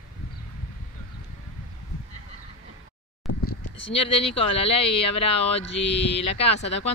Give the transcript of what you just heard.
Signor De Nicola, lei avrà oggi la casa, da quanto?